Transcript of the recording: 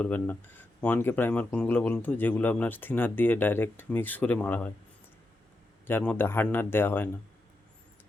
করবেন না। 1K primer কোনগুলো বলুন তো? যেগুলো আপনার থিনার দিয়ে ডাইরেক্ট মিক্স করে মারা হয়, যার মধ্যে হার্ডনার দেওয়া হয় না।